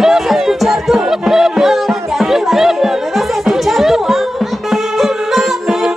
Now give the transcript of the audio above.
Vas a escuchar tú. Nuevamente, arriba, arriba. Me vas a escuchar tú, ¿ah?